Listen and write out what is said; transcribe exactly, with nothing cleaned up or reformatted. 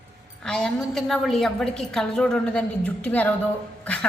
ఆ అన్నం తిన్న వాళ్ళు ఎవ్వడికి కళ్ళజోడు ఉండదండి, జుట్టు మెరవదు.